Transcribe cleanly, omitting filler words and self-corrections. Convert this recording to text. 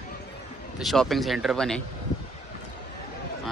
ते shopping centre पण आहे.